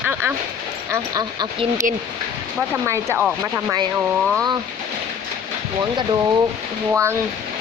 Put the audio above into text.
เอาเอาเอาเอาเอากินกินว่าทำไมจะออกมาทำไมอ๋อ หวงกระดูกห่วง